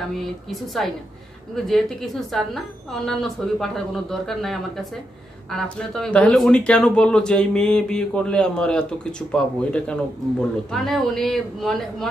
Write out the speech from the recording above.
আমি কিছু চাই না। আমি যেহেতু কিছু চান না, অন্যান্য ছবি পাঠার কোনো দরকার নাই আমার কাছে। আর আপনি তো আমি তাহলে উনি কেন বললো যে এই মেয়ে বিয়ে করলে আমার এত কিছু পাবো, এটা কেন বললো? মানে উনি মনে